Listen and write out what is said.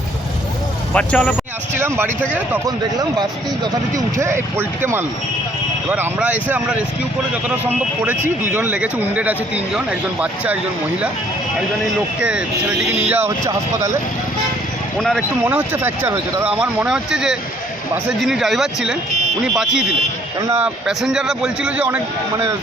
বাচ্চা হলো। আমি আসছিলাম বাড়ি থেকে, তখন দেখলাম বাসটি যথারীতি উঠে এই পোলটিতে মারলো। এবার আমরা এসে আমরা রেস্কিউ করে যতটা সম্ভব করেছি। দুজন লেগেছে, উন্ডেড আছে তিনজন, একজন বাচ্চা, একজন মহিলা, একজন এই লোককে, ছেলেটিকে নিয়ে যাওয়া হচ্ছে হাসপাতালে। ওনার একটু মনে হচ্ছে ফ্র্যাকচার হয়েছে। তবে আমার মনে হচ্ছে যে বাসের যিনি ড্রাইভার ছিলেন উনি বাঁচিয়ে দিলেন, কেননা প্যাসেঞ্জাররা বলছিল যে অনেক মানে।